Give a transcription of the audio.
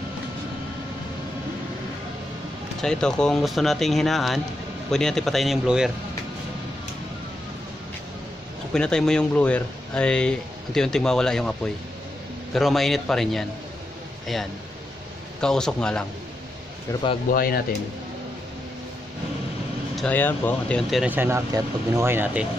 So ito, kung gusto nating hinaan, pwede natin patayin yung blower. Kung pinatay mo yung blower, ay unti-unting mawala yung apoy. Pero mainit pa rin yan. Ayan. Kausok nga lang. Pero pag buhayin natin, so ayan po, unti-unti rin siya naakyat pag binuhay natin.